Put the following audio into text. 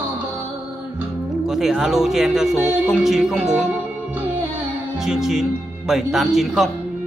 Có thể alo cho em theo số 0904 99 7890.